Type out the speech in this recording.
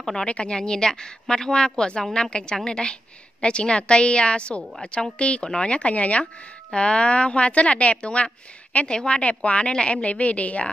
Của nó đây cả nhà nhìn đấy ạ. Mặt hoa của dòng nam cánh trắng này đây. Đây chính là cây sổ trong ki của nó nhé cả nhà nhé. Đó, hoa rất là đẹp đúng không ạ? Em thấy hoa đẹp quá nên là em lấy về để.